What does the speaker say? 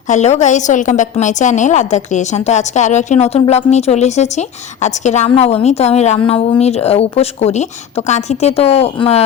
Hello guys, welcome back to my channel Adya Creation. তো আজকে আরও একটি নতুন ব্লগ নিয়ে চলে এসেছি। আজকে রামনবমী, তো আমি রামনবমীর উপোস করি। তো কাঁথিতে তো